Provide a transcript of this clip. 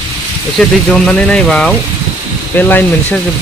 एसे दै हमनानै नायबाव बे लाइन मोनसेया।